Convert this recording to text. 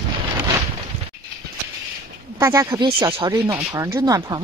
大家可别小瞧这暖棚，这暖棚。